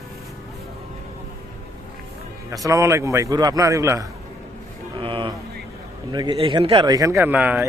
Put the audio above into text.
আসসালামু আলাইকুম ভাই, গরু আপনার এগুলা? আপনার কি এখানকার না?